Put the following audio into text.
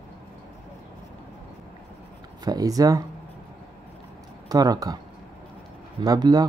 فإذا ترك مبلغ.